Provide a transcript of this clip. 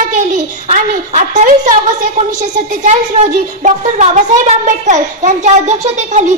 केली आणि 28 ऑगस्ट 1947 रोजी डॉक्टर बाबासाहेब आंबेडकर यांच्या अध्यक्षतेखाली.